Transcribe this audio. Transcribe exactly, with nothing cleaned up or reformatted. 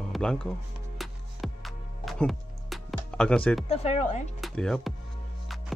Blanco? I was gonna say the Feral Imp. Yep.